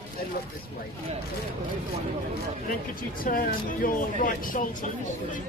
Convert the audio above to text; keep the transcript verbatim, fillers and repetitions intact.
Then look this way. And then could you turn your right shoulder?